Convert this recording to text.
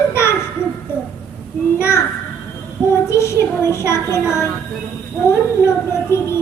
দাশগুপ্ত। না, 25শে বৈশাখে নয়, অন্য প্রতিদিন।